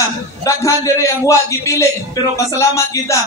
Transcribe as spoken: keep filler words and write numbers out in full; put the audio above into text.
Daghan diri ang wa gipili, pero pasalamat kita.